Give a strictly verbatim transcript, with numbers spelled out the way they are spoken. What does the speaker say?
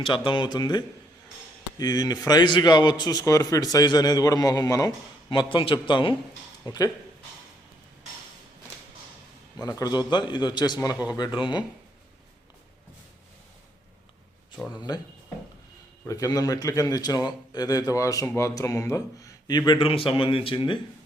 అర్థమవుతుంది. ఇది దీని ప్రైజ్ కావచ్చు, square feet size అనేది కూడా మనం మనం మొత్తం చెప్తాము. ఓకే, మనం అక్కడ చూద్దాం. ఇది వచ్చేసి మనకు ఒక బెడ్రూము చూడండి. ఇప్పుడు కింద మెట్ల కింద ఇచ్చిన ఏదైతే వాష్రూమ్, బాత్రూమ్ ఉందో ఈ బెడ్రూమ్ సంబంధించింది.